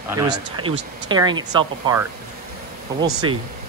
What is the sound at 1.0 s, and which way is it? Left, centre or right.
Speech, centre.